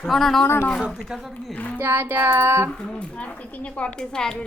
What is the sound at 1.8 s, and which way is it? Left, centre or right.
Child singing, right.